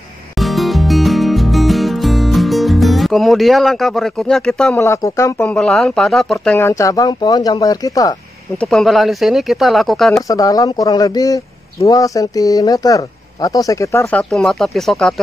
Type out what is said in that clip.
Kemudian langkah berikutnya kita melakukan pembelahan pada pertengahan cabang pohon jambu air kita. Untuk pembelahan di sini kita lakukan sedalam kurang lebih 2 cm atau sekitar 1 mata pisau cutter.